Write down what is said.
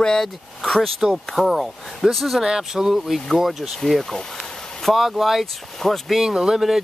Red Crystal Pearl. This is an absolutely gorgeous vehicle. Fog lights, of course, being the Limited,